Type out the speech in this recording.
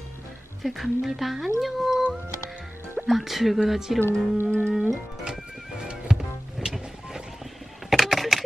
이제 갑니다. 안녕. 나 출근하지롱.